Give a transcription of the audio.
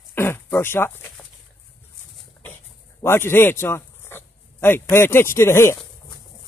First shot. Watch his head, son. Hey, pay attention to the head.